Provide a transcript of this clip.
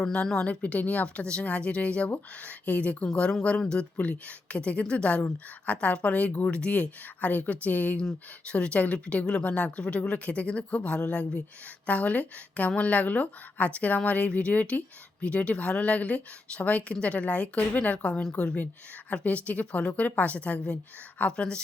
অন্যান্য অনেক পিঠে নিয়ে আপনাদের সঙ্গে হাজির হয়ে যাব। এই দেখুন গরম গরম দুধ পুলি খেতে কিন্তু দারুণ। আর তারপরে এই গুড় দিয়ে আর এই হচ্ছে এই সরু চাকলি পিঠেগুলো বা নারকেল পিঠেগুলো খেতে কিন্তু খুব ভালো লাগবে। তাহলে কেমন লাগলো আজকের আমার এই ভিডিওটি? ভিডিওটি ভালো লাগলে সবাই কিন্তু একটা লাইক করবেন আর কমেন্ট করবেন, আর পেজটিকে ফলো করে পাশে থাকবেন। আপনাদের।